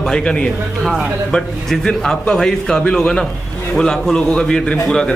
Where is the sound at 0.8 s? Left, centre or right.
Centre.